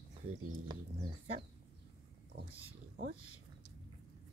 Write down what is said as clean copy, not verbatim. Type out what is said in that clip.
クリームさん、ゴシゴシ。